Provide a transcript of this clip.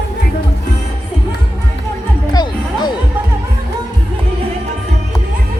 เอ้าเอ้า